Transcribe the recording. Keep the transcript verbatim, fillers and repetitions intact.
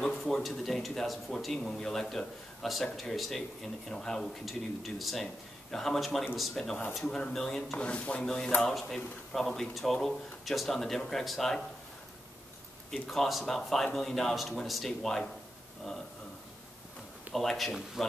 Look forward to the day in two thousand fourteen when we elect a, a Secretary of State in, in Ohio. Will continue to do the same. You know, how much money was spent in Ohio? two hundred million dollars, two hundred twenty million dollars, maybe probably total, just on the Democratic side. It costs about five million dollars to win a statewide uh, uh, election running.